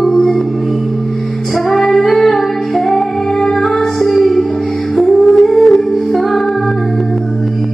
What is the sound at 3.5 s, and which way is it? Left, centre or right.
Music, centre.